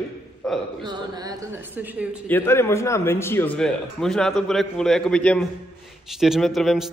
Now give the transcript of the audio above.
No ne, to neslyší určitě. Je tady možná menší ozvěna. Možná to bude kvůli jakoby těm 4metrovým.